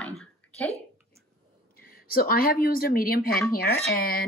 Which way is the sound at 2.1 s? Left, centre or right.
Left.